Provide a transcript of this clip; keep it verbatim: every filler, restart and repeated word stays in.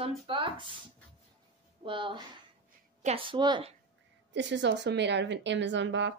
Box. Well, guess what? This is also made out of an Amazon box.